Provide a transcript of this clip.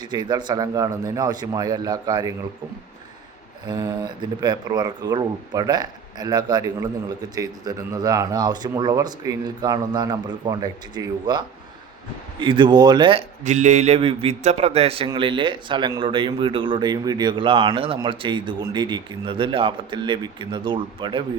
ചെയ്താൽ സ്ഥലം കാണുന്നതിന് ആവശ്യമായ എല്ലാ കാര്യങ്ങൾക്കും ഇതിന്റെ പേപ്പർ വർക്കുകൾ ഉൾപ്പെടെ എല്ലാ കാര്യങ്ങളും നിങ്ങൾക്ക് ചെയ്തു തരുന്നതാണ്. ആവശ്യമുള്ളവർ സ്ക്രീനിൽ കാണുന്ന നമ്പറിൽ കോൺടാക്റ്റ് ചെയ്യുക. ഇതുപോലെ ജില്ലയിലെ വിവിധ പ്രദേശങ്ങളിലെ സ്ഥലങ്ങളുടെയും വീടുകളുടെയും വീഡിയോകളാണ് നമ്മൾ ചെയ്തുകൊണ്ടിരിക്കുന്നത്. ലാഭത്തിൽ ലഭിക്കുന്നത് ഉൾപ്പെടെ.